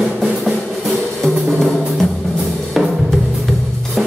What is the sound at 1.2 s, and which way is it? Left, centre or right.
Drum, centre.